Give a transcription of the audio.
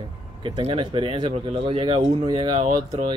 Que tengan experiencia, porque luego llega uno, llega otro.